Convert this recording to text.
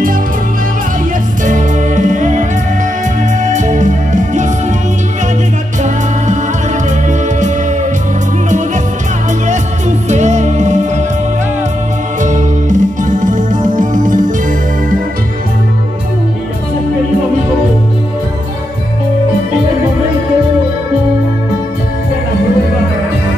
La prueba y esté. Dios nunca llega tarde, no desmayes tu fe. Y así es, querido amigo, en el momento de la prueba.